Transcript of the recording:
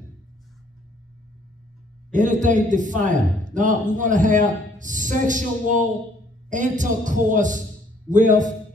Anything defiled. Now, we want to have sexual intercourse with